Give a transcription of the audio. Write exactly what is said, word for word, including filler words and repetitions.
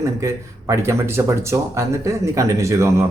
നിനക്ക് പഠിക്കാൻ പറ്റിച്ചാൽ പഠിച്ചോ, എന്നിട്ട് നീ കണ്ടിന്യൂ ചെയ്തോ എന്ന് പറഞ്ഞു.